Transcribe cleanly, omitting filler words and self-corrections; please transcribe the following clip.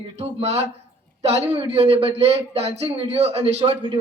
યુટ્યુબમાં તાલીમ વિડીયોને બદલે ડાન્સિંગ વિડીયો અને શોર્ટ વિડીયો.